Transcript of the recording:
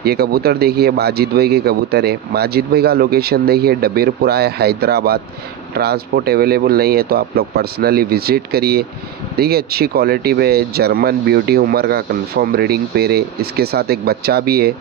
ये कबूतर देखिए माजिद भाई के कबूतर है। माजिद भाई का लोकेशन देखिए डबीरपुरा है, हैदराबाद। ट्रांसपोर्ट अवेलेबल नहीं है तो आप लोग पर्सनली विजिट करिए। देखिए अच्छी क्वालिटी में जर्मन ब्यूटी उमर का कंफर्म रीडिंग पेड़ है। इसके साथ एक बच्चा भी है।